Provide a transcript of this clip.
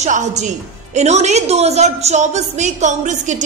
शाह जी। इन्होंने 2024 में कांग्रेस के।